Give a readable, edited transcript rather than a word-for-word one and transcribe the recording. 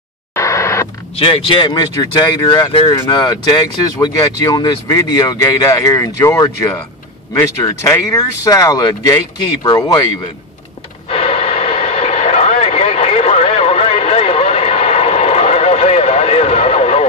Check, check, Mr. Tater out there in Texas. We got you on this video gate out here in Georgia. Mr. Tater Salad, gatekeeper waving. All right, gatekeeper, have a great day, buddy. Like I said, I don't know.